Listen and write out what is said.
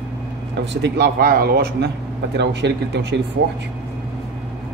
Aí você tem que lavar, lógico, né? Pra tirar o cheiro, que ele tem um cheiro forte.